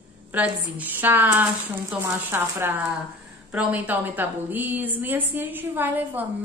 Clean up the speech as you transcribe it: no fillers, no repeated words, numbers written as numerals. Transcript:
Pra desinchar, um toma chá pra aumentar o metabolismo, e assim a gente vai levando.